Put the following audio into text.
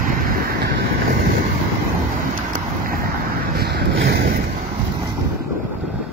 (no speech)